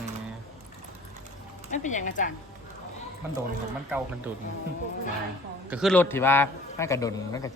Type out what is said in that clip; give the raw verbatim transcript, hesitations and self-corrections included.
ไม่เป็นอย่างอาจารย์ มันโดนครับมันเก่า มันดุน ก็คือรถที่ว่ามันกระดนมันก็